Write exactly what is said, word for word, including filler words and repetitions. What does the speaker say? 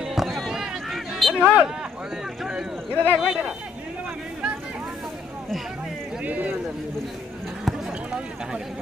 Jenny hold. इधर देख, बैठ।